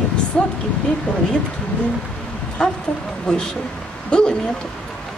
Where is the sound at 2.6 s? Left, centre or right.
Left.